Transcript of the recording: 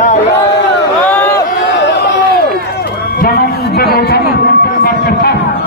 Jangan berurusan dengan selembar kertas.